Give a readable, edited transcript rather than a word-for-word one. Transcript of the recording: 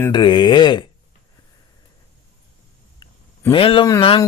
என்று மேலும் 4.